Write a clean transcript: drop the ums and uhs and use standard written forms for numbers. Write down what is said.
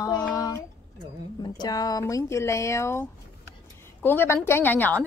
Mình cho miếng dưa leo. Cuốn cái bánh tráng nhỏ nhỏ.